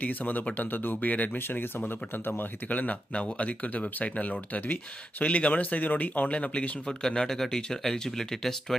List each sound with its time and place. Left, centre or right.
0.0 s speech: left
1.1 s speech: left
2.2 s speech: left
2.6 s speech: left
7.2 s speech: centre